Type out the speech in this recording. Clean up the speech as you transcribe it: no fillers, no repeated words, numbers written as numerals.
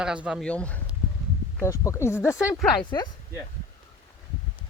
Zaraz wam ją też pokażę. It's the same price, yes? Yeah.